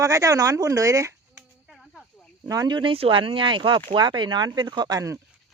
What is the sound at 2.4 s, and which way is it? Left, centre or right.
Speech, right.